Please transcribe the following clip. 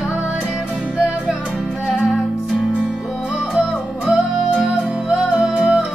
Caught in a bad romance. Oh, oh, oh, oh.